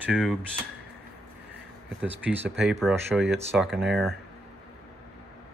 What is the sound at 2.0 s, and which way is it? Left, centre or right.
Speech, centre.